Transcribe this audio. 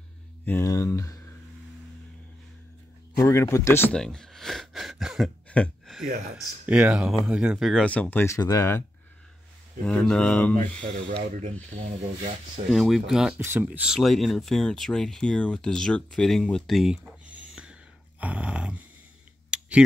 And where are we going to put this thing? Yeah, we're going to figure out some place for that. And I might try to route it into one of those access. And we've got some slight interference right here with the Zerk fitting with the heater.